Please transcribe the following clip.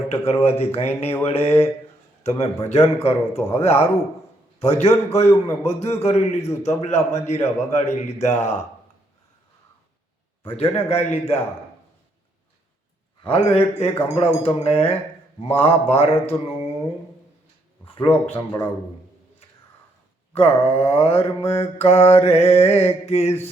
કષ્ટ કરવાથી કંઈ નહીં વળે, તમે ભજન કરો. તો હવે સારું ભજન કયું? મેં બધું કરી લીધું, તબલા મંજીરા વગાડી લીધા, ભજને ગાઈ લીધા. હાલો એક સંભળાવું તમને, મહાભારતનું શ્લોક સંભળાવું. કર્મ કરે કિસ.